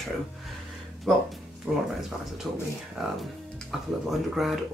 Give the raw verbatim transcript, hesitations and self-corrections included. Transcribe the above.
Well, from what my advisor told me, um, upper level undergrad.